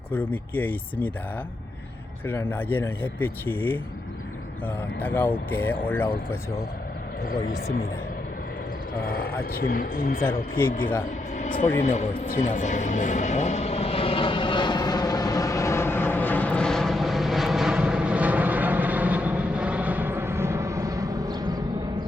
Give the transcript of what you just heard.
구름이 끼어 있습니다. 그러나 낮에는 햇빛이 따가웠게 올라올 것으로 보고 있습니다. 아침 인사로 비행기가 소리내고 지나가고 있네요.